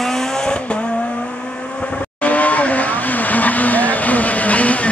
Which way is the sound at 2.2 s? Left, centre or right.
Left.